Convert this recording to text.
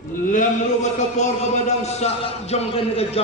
Lem ruh bad ka por kaba dang sah jong kane ka.